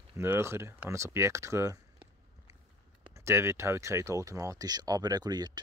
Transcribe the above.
Näher an ein Objekt gehen, dann wird die Helligkeit automatisch abreguliert.